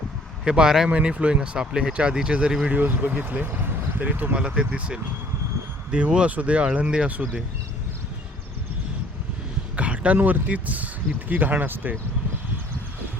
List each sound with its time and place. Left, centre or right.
0.4 s speech: centre
0.9 s speech: right
2.6 s speech: right
4.4 s speech: centre
9.7 s speech: right